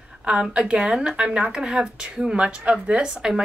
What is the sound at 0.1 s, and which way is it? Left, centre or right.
A woman's voice, centre.